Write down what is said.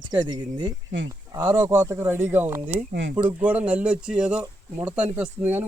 దిగింది. ఆరో కోతకు రెడీగా ఉంది. ఇప్పుడు కూడా నల్లి వచ్చి ఏదో ముడత అనిపిస్తుంది కానీ.